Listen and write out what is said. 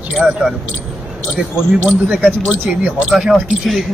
চেহারা তার উপরে। ওদের কর্মী বন্ধুদের কাছে বলছি, এ নিয়ে হতাশ হওয়ার কিছু নেই।